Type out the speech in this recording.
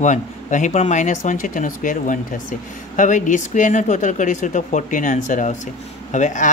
One. અહીં પણ minus one છે, તેનો સ્ક્વેર વન થશે. હવે ડી સ્ક્વેરનો ટોટલ કરીશું તો 14 આન્સર આવશે. હવે આ.